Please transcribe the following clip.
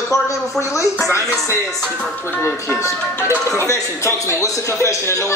Card game before you leave? Simon says, give her a quick little kiss. Confession, talk to me. What's the confession that no